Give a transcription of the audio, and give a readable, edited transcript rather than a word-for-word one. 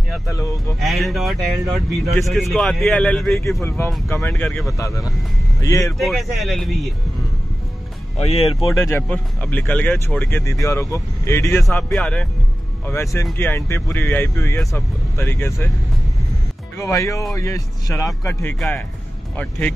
नहीं आता लोगों को। L.L.B. किस किस को आती है LLB की full form, comment करके बता देना। ये एयरपोर्ट कैसे LLB है? और ये एयरपोर्ट है जयपुर। अब निकल गए छोड़ के दीदी औरों को। ADJ साहब भी आ रहे हैं और वैसे इनकी एंट्री पूरी VIP हुई है सब तरीके से। देखो भाइयों, ये शराब का ठेका है और ठेके।